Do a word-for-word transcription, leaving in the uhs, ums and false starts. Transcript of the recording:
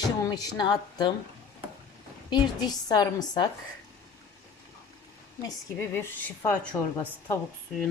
Karışımımı içine attım. Bir diş sarımsak. Mis gibi bir şifa çorbası tavuk suyunu.